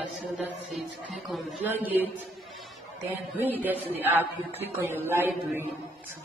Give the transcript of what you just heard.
So that's it. Click on Vlogit. Then when you get to the app, you click on your library to